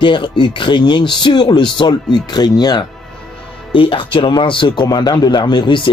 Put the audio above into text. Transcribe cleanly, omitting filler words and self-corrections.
Ukrainiens sur le sol ukrainien. Et actuellement, ce commandant de l'armée russe.